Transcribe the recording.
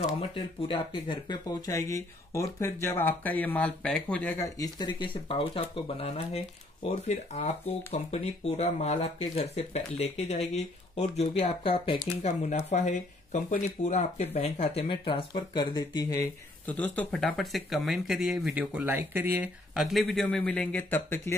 Raw material पूरे आपके घर पे पहुंचाएगी। और फिर जब आपका ये माल पैक हो जाएगा, इस तरीके से पाउच आपको बनाना है और फिर आपको कंपनी पूरा माल आपके घर से लेके जाएगी और जो भी आपका पैकिंग का मुनाफा है कंपनी पूरा आपके बैंक खाते में ट्रांसफर कर देती है। तो दोस्तों फटाफट से कमेंट करिए, वीडियो को लाइक करिए। अगले वीडियो में मिलेंगे, तब तक के लिए।